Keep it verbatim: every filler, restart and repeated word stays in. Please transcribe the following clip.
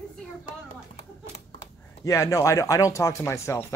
See your phone. I'm like, Yeah, no, I don't, I don't talk to myself.